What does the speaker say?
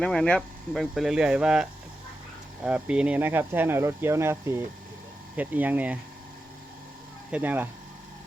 นำกันครับเบิ่งไปเรื่อยๆว่า ปีนี้นะครับแช่หน่อยรถเกี้ยวนะครับสิ เฮ็ดอีหยังเนี่ย เฮ็ดหยังล่ะ